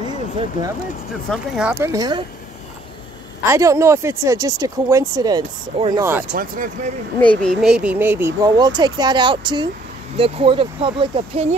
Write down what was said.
Is there damage? Did something happen here? I don't know if it's just a coincidence or not. Coincidence, maybe? Maybe, maybe, maybe. Well, we'll take that out to the court of public opinion.